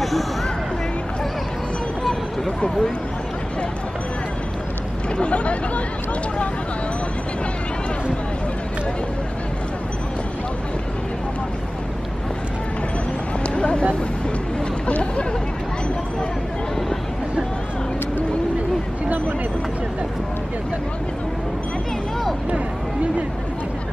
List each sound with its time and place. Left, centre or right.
2.4 s speech: centre
5.1 s speech: left
13.4 s vehicle: left
14.9 s speech: left